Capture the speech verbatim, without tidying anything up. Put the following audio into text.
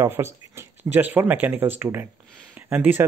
Offers just for mechanical student. And these are